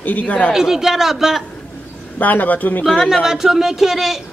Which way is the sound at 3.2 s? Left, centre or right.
Centre.